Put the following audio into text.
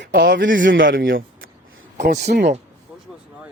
Abin izin vermiyor. Koşsun mu? Koşmasın, hayır.